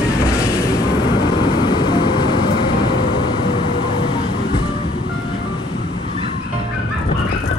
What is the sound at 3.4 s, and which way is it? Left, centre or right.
Vehicle, left.